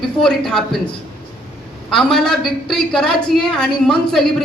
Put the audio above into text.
Before it happens. आम्हाला victory करायची आहे आणि मग सेलिब्रेट.